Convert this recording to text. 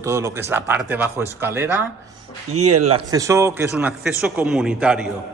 Todo lo que es la parte bajo escalera y el acceso, que es un acceso comunitario.